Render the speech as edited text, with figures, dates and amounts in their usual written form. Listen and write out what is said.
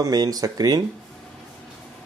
Main screen.